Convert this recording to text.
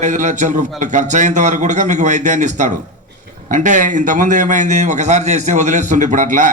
5 లక్షల రూపాయలు ఖర్చు అయ్యేంత వరకు కూడా మీకు వైద్యాన్ని ఇస్తాడు. అంటే ఇంతకుముందు ఏమైంది, ఒకసారి చేస్తే వదిలేస్తుండే. ఇప్పుడు అట్లా.